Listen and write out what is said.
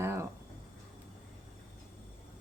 ว